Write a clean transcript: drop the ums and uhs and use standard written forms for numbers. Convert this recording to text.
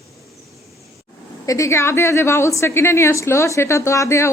এদিকে আদেয়া যে বাবলসটা কিনে নিয়ে আসলো সেটা তো আদেয়া।